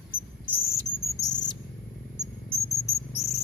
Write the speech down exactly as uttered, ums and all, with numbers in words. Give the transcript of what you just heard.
(no speech)